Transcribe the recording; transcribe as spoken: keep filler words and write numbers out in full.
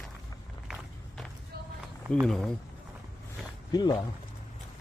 여기는 빌라.